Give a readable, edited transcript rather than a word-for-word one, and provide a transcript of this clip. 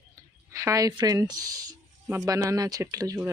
Hi friends, మా banana చెట్లు చూడండి.